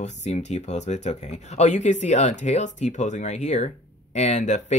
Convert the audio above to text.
See him T-pose, but it's okay. Oh, you can see Tails T-posing right here. And the